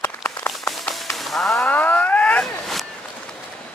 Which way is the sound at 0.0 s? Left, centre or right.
Left.